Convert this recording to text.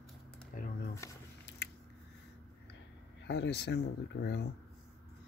I don't know. How to assemble the grill.